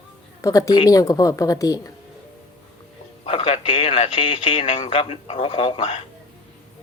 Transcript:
ปกติไม่ยังก็พอปกติ ปกติน่ะ441กับ66อ่ะ